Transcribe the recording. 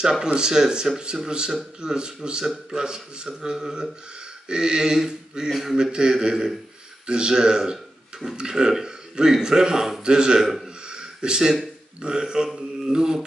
Ça pour cette place, et il mettait des heures. Oui, vraiment, des heures. Et c'est, nous.